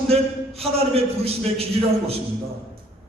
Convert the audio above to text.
된 하나님의 부르심의 길이라는 것입니다.